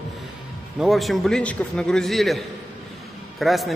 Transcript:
Ну, в общем, блинчиков нагрузили. Красный.